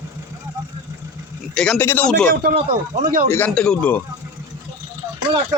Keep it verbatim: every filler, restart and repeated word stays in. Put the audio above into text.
এখান থেকে তো উঠবো, এখান থেকে উঠবো।